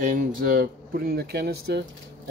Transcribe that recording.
And put in the canister.